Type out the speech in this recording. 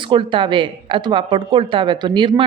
ಕೊಳ್ತಾವೆ ಅಥವಾ ಪಡ್ಕೊಳ್ತಾವೆ ಅಥವಾ ನಿರ್ಮಾಣ.